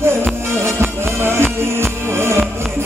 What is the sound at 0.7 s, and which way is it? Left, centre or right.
Music, right.